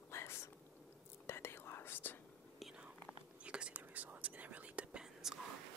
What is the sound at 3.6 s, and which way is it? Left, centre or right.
Whispering, right.